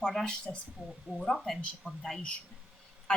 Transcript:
Porażce z pół Europem się poddaliśmy.